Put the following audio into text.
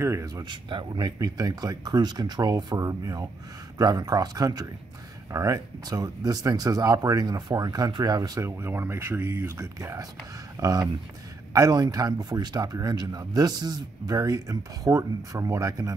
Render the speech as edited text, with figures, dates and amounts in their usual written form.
Is, which that would make me think like cruise control for, you know, driving cross country. All right, so this thing says operating in a foreign country. Obviously, we want to make sure you use good gas. Idling time before you stop your engine. Now, this is very important from what I can